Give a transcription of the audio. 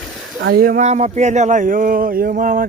आणि हे मामा पेल्याला, यो यो मामा.